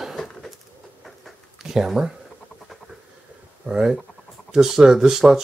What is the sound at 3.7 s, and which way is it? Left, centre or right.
Speech, centre.